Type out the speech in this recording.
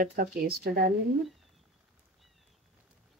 का पेस्ट डालेंगे।